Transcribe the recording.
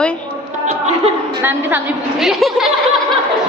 Ma'am के सामने पूछ रही है।